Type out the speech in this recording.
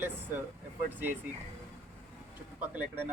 Plus efforts చేసి చుట్టుపక్కల ఎక్కడైనా.